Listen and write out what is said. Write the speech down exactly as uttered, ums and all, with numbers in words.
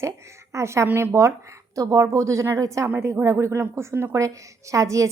আর সামনে বর, তো বর বউ দুজনে রয়েছে। আমরা এদিকে ঘোরাঘুরি করলাম, খুব সুন্দর করে সাজিয়ে।